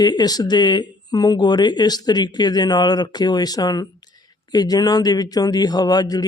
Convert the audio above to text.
اس دے منگورے اس طریقے دے نال رکھے ہوئے سن کہ جنہاں دے وچوں دی ہوا جیہڑی۔